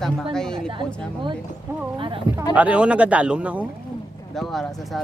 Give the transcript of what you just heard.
Tama kay lipod sa mountain. Ari ho, nagadalom na ho. Daw ara sa.